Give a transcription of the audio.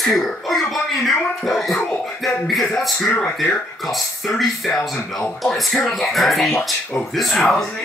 Scooter. Oh, you'll buy me a new one? Oh, cool. Because that scooter right there costs $30,000. Oh, the scooter can't cost that much. Oh, this one.